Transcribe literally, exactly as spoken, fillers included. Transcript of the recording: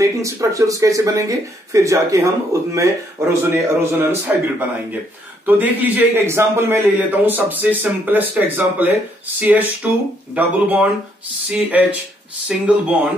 Structures कैसे बनेंगे, फिर जाके हम उनमें रेजोनेंस हाइब्रिड बनाएंगे। तो देख लीजिए, एक एग्जांपल मैं ले लेता हूं, सबसे सिंपलेस्ट एग्जांपल है C H two double bond C H single bond।